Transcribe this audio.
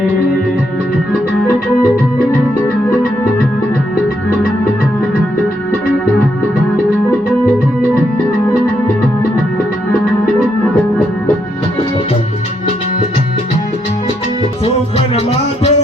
સુખન માથે.